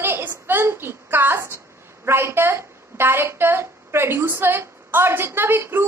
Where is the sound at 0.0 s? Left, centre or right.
Right.